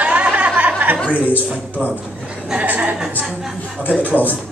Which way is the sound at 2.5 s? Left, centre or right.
Right.